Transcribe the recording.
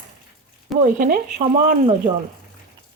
এখানে সামান্য জল।